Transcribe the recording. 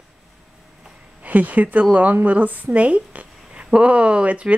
It's a long little snake. Whoa, it's really